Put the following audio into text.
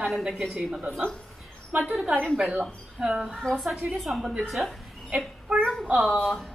ഞാൻ എന്തൊക്കെയാണ് ചെയ്യുന്നതെന്ന്. മറ്റൊരു കാര്യം വെള്ളം. റോസാ ചെടിയെ സംബന്ധിച്ച് എപ്പോഴും